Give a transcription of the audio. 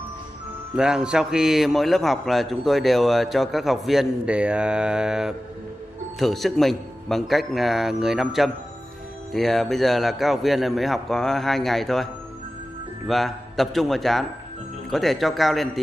Vâng, sau khi mỗi lớp học là chúng tôi đều cho các học viên để thử sức mình bằng cách là người nam châm. Thì bây giờ là các học viên là mới học có 2 ngày thôi. Và tập trung vào trán, có thể cho cao lên tí.